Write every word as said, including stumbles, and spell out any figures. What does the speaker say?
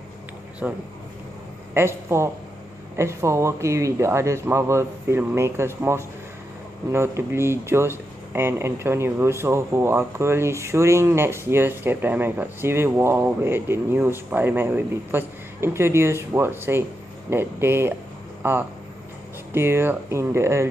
Sorry. As for as for working with the other Marvel filmmakers, most notably Joss and Anthony Russo, who are currently shooting next year's Captain America: Civil War, where the new Spider-Man will be first introduced, Watts said that they are still in the early.